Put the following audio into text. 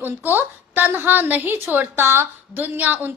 उनको तन्हा नहीं छोड़ता, दुनिया उन।